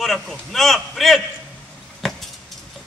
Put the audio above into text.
Korakom naprijed!